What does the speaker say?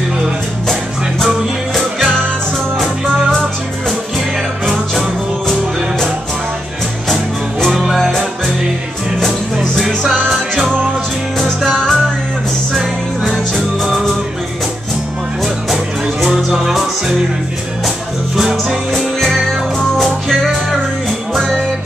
I know you got some love to give, but you're holding the world at bay. 'Cause inside you're just dying to say that you love me. But those words are saved. They're flimsy and won't carry weight.